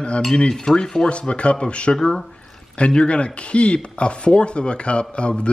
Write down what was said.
You need 3/4 of a cup of sugar, and you're gonna keep 1/4 of a cup of